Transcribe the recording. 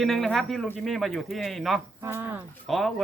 หนึ่งนะครับที่ลุงจิมมี่มาอยู่ที่นี่เนาะ ค่ะ ขออวย